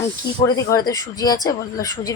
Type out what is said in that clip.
কী করে দিই, ঘরে তো সুজি আছে, বললো সুজির।